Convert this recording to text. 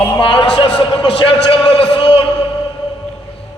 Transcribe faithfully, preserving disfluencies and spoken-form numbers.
আম্মা আয়েশার সাথে বসে আছে আল্লাহ রাসূল।